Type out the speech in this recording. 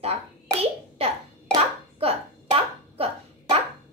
Tak ki ta tak tak tak.